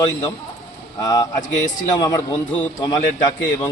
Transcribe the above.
অরিন্দম, আজকে এসেছিলাম আমার বন্ধু তমালের ডাকে এবং